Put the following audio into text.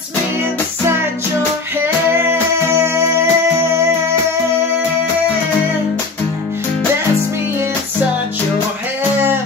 Me inside your head. That's me inside your head.